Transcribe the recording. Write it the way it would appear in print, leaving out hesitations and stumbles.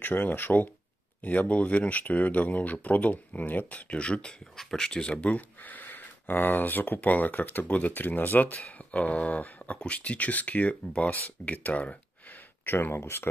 Что я нашел? Я был уверен, что я ее давно уже продал. Нет, лежит, я уж почти забыл. Закупал я как-то года 3 назад акустические бас-гитары. Что я могу сказать?